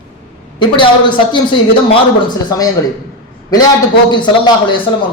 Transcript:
இப்படி அவர்கள் சத்தியம் செய்யும் விதம் மாறுபடும். சில சமயங்களில் விளையாட்டு போக்கில் ஸல்லல்லாஹு அலைஹி வஸல்லம்.